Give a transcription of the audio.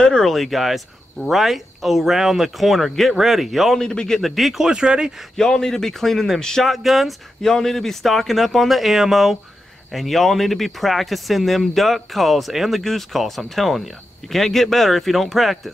Literally, guys, right around the corner. Get ready. Y'all need to be getting the decoys ready. Y'all need to be cleaning them shotguns. Y'all need to be stocking up on the ammo. And y'all need to be practicing them duck calls and the goose calls. I'm telling you. You can't get better if you don't practice.